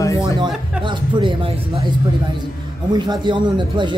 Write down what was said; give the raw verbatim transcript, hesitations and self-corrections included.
In one night. That's pretty amazing. That is pretty amazing. And we've had the honour and the pleasure.